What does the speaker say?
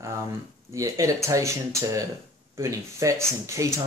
The adaptation to burning fats and ketones.